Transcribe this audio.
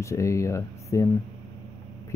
A thin